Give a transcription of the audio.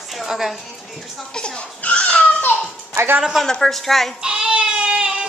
Okay. You need to get yourself a sandwich. I got up on the first try.